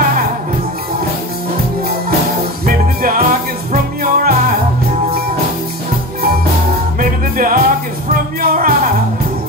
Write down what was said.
Maybe the dark is from your eyes. Maybe the dark is from your eyes.